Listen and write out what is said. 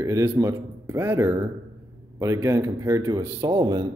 It is much better, but again, compared to a solvent,